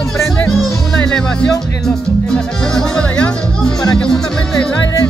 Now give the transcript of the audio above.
Comprende una elevación en las alternativas de allá para que justamente el aire.